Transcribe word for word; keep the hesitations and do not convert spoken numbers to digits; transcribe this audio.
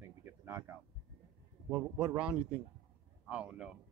Think we get the knockout. What what round you think? I don't know.